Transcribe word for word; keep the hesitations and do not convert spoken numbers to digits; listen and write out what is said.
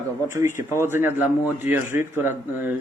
Oczywiście powodzenia dla młodzieży, która e,